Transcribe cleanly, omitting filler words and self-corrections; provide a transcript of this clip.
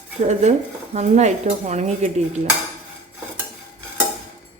അത് നന്നായിട്ട് ഉണങ്ങി കിട്ടിയിട്ടില്ല.